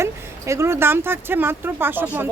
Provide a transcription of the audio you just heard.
এগুলোর দাম থাকছে মাত্র 550।